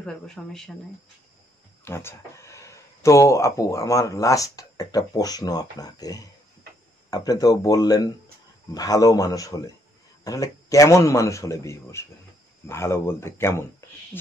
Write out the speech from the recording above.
পারবো, সমস্যা নাই। আচ্ছা, তো আপু আমার লাস্ট একটা প্রশ্ন আপনাকে। আপনি তো বললেন ভালো মানুষ হলে, আসলে কেমন মানুষ হলে বিয়ে বসবেন? ভালো বলতে কেমন?